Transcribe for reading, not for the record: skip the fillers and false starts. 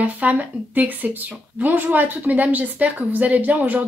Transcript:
La femme d'exception. Bonjour à toutes mesdames, j'espère que vous allez bien aujourd'hui.